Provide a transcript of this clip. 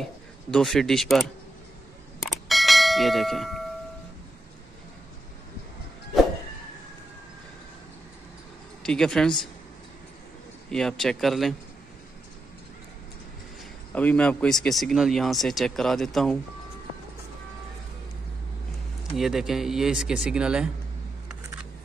2 feet dish पर। ये देखें, ठीक है फ्रेंड्स, ये आप चेक कर लें। अभी मैं आपको इसके सिग्नल यहाँ से चेक करा देता हूँ। ये देखें, ये इसके सिग्नल हैं।